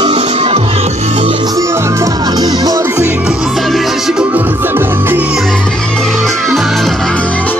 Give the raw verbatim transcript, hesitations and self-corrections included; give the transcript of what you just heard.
E ziua ta, vor fi cu Zania și cu Zambeti.